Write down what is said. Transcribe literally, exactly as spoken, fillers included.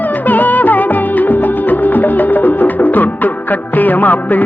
தேவதை. தொட்டு கட்டிய மாப்பிள்ளை.